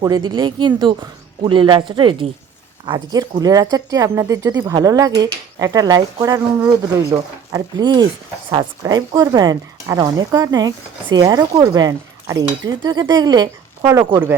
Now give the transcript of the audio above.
করে দিলেই কিন্তু কুলের আচার রেডি। আজকের কুলের আচারটি আপনাদের যদি ভালো লাগে একটা লাইক করার অনুরোধ রইল, আর প্লিজ সাবস্ক্রাইব করবেন, আর অনেক অনেক শেয়ারও করবেন, আর ইউটিউব থেকে দেখলে ফলো করবেন।